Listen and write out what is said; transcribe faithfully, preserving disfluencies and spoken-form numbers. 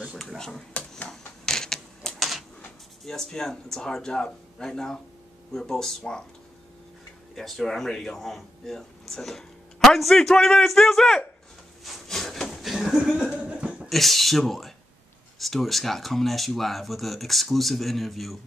No. No. E S P N, it's a hard job. Right now, we're both swamped. Yeah, Stuart, I'm ready to go home. Yeah, let's head up. Hide and seek, twenty minutes, steals it! It's your boy, Stuart Scott, coming at you live with an exclusive interview.